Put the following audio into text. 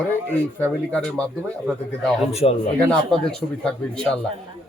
এই ফ্যামিলি কার্ডের মাধ্যমে আপনাদেরকে দেওয়া হবে। এখানে আপনাদের ছবি থাকবে ইনশাআল্লাহ।